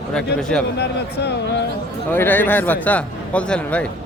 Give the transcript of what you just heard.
ওরা একটু বেশি হবে। ও, এটা এই ভাইয়ের বাচ্চা। কত চাইলেন ভাই?